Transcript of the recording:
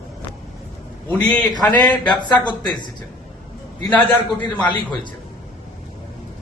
উনি এখানে ব্যবসা করতে এসেছেন, 3000 কোটির মালিক হয়েছেন।